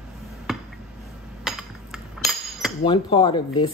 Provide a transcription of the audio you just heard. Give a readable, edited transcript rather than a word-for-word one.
One part of this